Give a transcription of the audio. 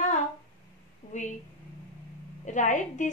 Now we write this.